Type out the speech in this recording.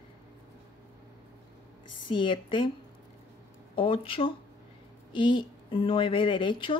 7, 8 y 9 derechos.